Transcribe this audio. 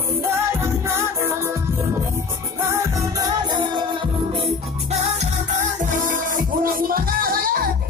Kurang semangat lagi.